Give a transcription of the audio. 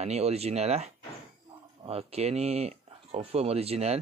Ni original lah. Okey, ni confirm original.